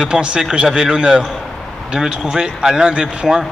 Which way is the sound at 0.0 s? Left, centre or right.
Centre.